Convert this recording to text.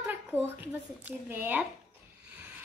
Outra cor que você tiver.